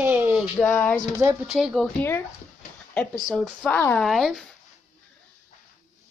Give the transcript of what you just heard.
Hey guys, Jose Pacheco here, episode 5.